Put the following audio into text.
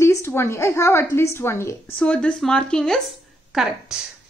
Least one A. I have at least one A. So this marking is correct.